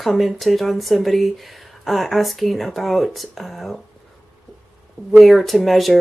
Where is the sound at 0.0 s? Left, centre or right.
Centre.